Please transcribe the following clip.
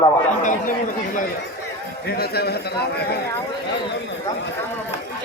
लावा.